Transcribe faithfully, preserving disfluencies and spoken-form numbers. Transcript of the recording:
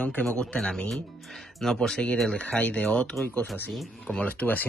Que me gusten a mí, no por seguir el hype de otro y cosas así, como lo estuve haciendo.